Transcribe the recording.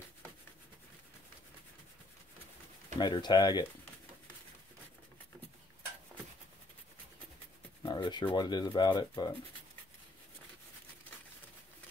Made her tag it. Not really sure what it is about it, but.